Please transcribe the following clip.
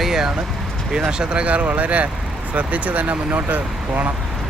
പറയുകയാണ്. ഈ നക്ഷത്രക്കാർ വളരെ ശ്രദ്ധിച്ച് തന്നെ മുന്നോട്ട് പോകണം.